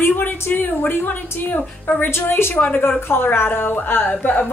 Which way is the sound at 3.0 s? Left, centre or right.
Left.